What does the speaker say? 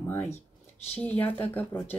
Mai. Și iată că procesul